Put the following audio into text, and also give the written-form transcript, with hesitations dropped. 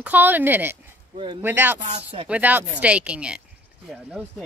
Call it a minute. Without staking it. Yeah, no staking.